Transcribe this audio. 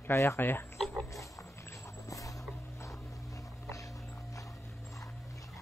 Kaya, kaya.